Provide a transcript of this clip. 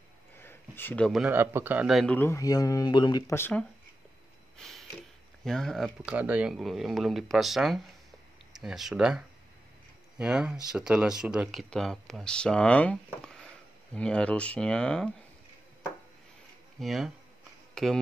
Sudah benar. Apakah ada yang dulu yang belum dipasang? Ya, apakah ada yang dulu yang belum dipasang? Ya, sudah. Ya, setelah sudah kita pasang, ini arusnya. Ya.